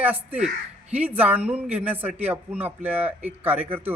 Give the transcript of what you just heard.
असते ही जाणून घेण्यासाठी आपण आपल्या एक कार्यकर्ते.